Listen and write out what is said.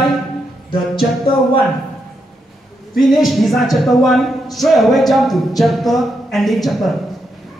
The chapter 1. Finish design chapter 1, straight away jump to chapter ending chapter.